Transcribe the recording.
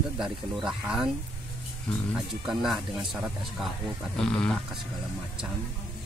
Dari kelurahan, ajukanlah dengan syarat SKU, KTP, KK segala macam.